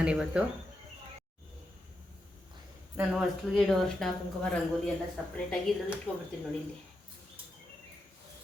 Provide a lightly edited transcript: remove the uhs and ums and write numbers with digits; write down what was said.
ಇವತ್ತು ನಾನು ಹೊಸ್ಲಿಗಿಡೋ ಅರಿಶಿನ, ಕುಂಕುಮ, ರಂಗೋಲಿ ಎಲ್ಲ ಸಪ್ರೇಟಾಗಿ ಇದರಲ್ಲಿ ಇಟ್ಕೊಬಿಡ್ತೀನಿ ನೋಡಿ ಇಲ್ಲಿ.